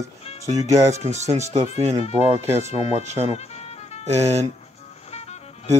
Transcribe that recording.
So you guys can send stuff in and broadcast it on my channel. And this